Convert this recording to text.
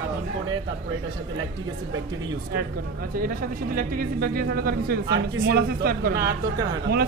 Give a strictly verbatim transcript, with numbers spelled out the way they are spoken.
করে তারপরে এটার সাথে lactic acid bacteria use করে। অ্যাড করেন। আচ্ছা, এটার সাথে শুধু lactic acid bacteria ছাড়া তো আর কিছু আর কিছু মোলাসেস তো অ্যাড করেন? না, আর দরকার হয় না।